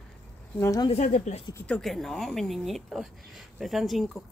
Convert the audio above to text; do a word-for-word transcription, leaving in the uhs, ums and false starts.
No son de esas de plastiquito que no, mis niñitos. Pesan cinco.